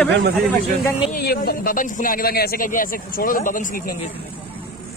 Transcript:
Machine gun नहीं है ये, बबन फुलाने लगे ऐसे करके, ऐसे छोड़ो तो बबन निकलेंगे।